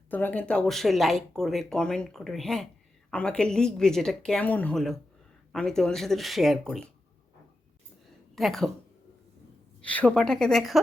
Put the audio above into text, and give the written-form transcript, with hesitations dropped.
তোমরা কিন্তু অবশ্যই লাইক করবে, কমেন্ট করবে, হ্যাঁ, আমাকে লিখবে যেটা কেমন হলো, আমি তোমাদের সাথে একটু শেয়ার করি। দেখো সোফাটাকে দেখো।